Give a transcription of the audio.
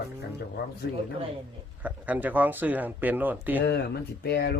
คันเจ้าของซื้อนำ คันเจ้าของซื้อหั่นเป็นโลดติ เออ มันสิแปรโ